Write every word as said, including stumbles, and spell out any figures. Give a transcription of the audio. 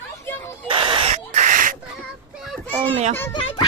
Olmuyor.